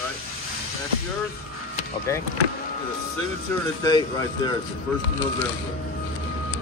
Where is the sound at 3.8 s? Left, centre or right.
Centre.